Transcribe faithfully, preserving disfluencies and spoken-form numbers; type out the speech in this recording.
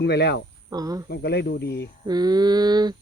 ไปแล้ว อ๋อ มันก็เลยดูดี อืม